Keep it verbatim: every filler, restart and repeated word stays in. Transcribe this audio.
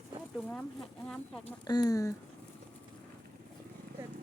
ดูงามฮะงามคักเนาะ เออ